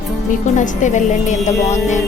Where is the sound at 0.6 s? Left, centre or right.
Left.